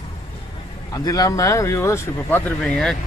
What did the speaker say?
அது இல்லாமல் வியூவர்ஸ் இப்போ பார்த்துருப்பீங்க.